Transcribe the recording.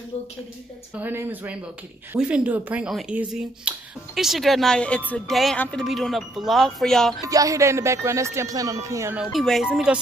Rainbow Kitty. That's her name is Rainbow Kitty. We finna do a prank on Izzy. It's your girl Naya, and today I'm finna be doing a vlog for y'all. If y'all hear that in the background, that's them playing on the piano. Anyways, let me go.